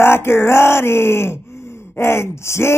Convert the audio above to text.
Macaroni and cheese.